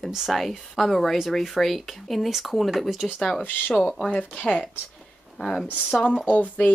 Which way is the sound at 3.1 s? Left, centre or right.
Centre.